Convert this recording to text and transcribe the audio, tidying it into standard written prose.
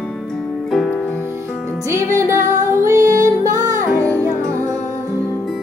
And even now in my arms.